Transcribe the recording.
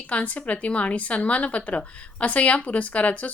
कांस्य प्रतिमा आणि सन्मानपत्र असं या पुरस्काराचं.